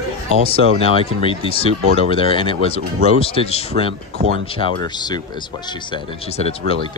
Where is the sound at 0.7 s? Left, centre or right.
Centre.